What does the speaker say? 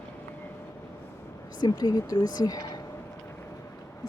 Всім привіт, друзі!